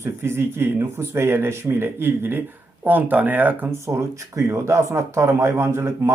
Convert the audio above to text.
Fiziki, nüfus ve yerleşimi ile ilgili 10 tane yakın soru çıkıyor. Daha sonra tarım, hayvancılık,